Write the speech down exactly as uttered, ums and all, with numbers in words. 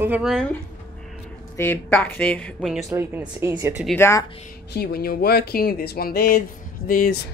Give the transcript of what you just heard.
Of a room. They're back there when you're sleeping, it's easier to do that. Here when you're working, there's one there, there's.